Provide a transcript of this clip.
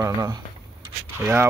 No. Yeah.